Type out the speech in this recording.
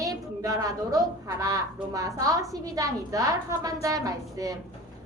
분별하도록 하라. 로마서 12장 2절 하반절 말씀.